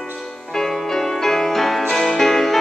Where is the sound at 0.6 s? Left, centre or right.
Centre.